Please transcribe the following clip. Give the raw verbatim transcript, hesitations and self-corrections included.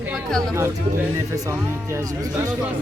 Bakalım. Artık bir nefes almaya ihtiyacımız var.